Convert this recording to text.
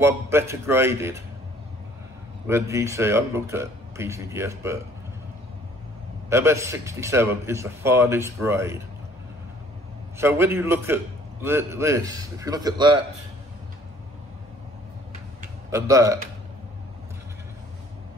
One better graded than GC. I haven't looked at PCGS, but MS67 is the finest grade. So when you look at this, if you look at that and that,